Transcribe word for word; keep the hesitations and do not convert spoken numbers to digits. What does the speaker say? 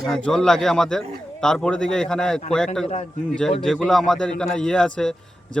জল লাগে আমাদের। তারপরে দিকে এখানে কয়েকটা হুম, যে- যেগুলো আমাদের এখানে ইয়ে আছে যে।